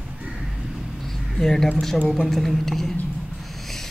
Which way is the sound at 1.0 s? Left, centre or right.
Centre.